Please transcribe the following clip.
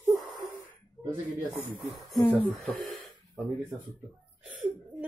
No se quería hacer pipí. Se asustó. A mí que se asustó.